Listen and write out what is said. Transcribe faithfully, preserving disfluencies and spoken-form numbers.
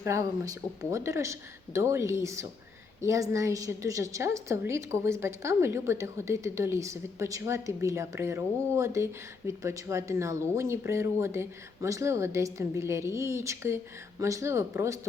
Відправимось у подорож до лісу. Я знаю, що дуже часто влітку ви з батьками любите ходити до лісу, відпочивати біля природи, відпочивати на лоні природи, можливо, десь там біля річки, можливо, просто.